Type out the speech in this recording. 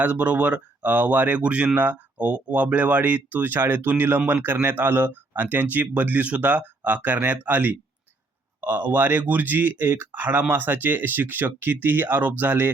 त्याचबरोबर वारे गुरुजींना वाबळेवाडी शाळेतून निलंबन करण्यात आलं आणि त्यांची बदलीसुद्धा करण्यात आली. वारे गुरुजी एक हाडामासाचे शिक्षक, कितीही आरोप झाले.